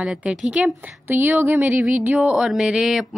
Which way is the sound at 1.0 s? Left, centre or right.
Right.